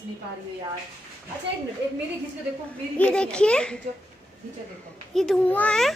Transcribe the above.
नहीं पा रही हो यार। अच्छा एक मिनट, एक मेरी खींच के देखो, मेरी ये देखिए, खींचो, खींचो देखो, ये धुआं है।